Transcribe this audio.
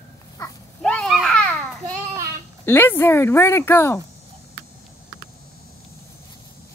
Lizard, where'd it go?